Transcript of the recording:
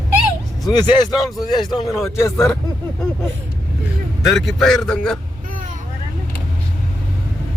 చూసేసినాం చూసేసినాం, నేను వచ్చేస్తారు, దొరికిపోయారు దొంగ.